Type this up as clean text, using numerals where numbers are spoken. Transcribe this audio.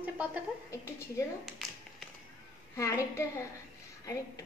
পাতাটা একটু ছিঁড়ে দাও। হ্যাঁ, আরেকটা, হ্যাঁ, আরেকটা।